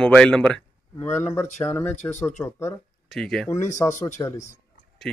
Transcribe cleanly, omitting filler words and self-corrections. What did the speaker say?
Mobile number? Mobile number 96674 ठीक है। 19746। ठीक।